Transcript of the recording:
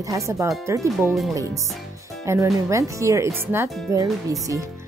It has about 30 bowling lanes. And when we went here, it's not very busy.